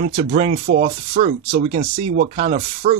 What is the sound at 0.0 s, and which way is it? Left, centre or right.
A man's voice, right.